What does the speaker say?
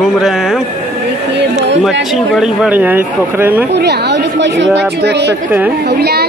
घूम रहे हैं। देखिए मच्छी बड़ी बड़ी है इस पोखरे में, ये आप देख सकते हैं।